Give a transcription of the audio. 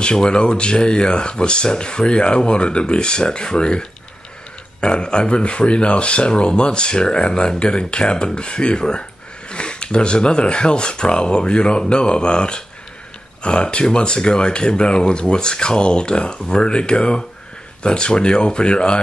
When OJ was set free, I wanted to be set free. And I've been free now several months here, and I'm getting cabin fever. There's another health problem you don't know about. 2 months ago, I came down with what's called vertigo. That's when you open your eyes.